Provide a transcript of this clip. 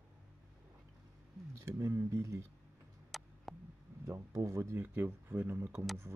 Je mets Mbili. Donc pour vous dire que vous pouvez nommer comme vous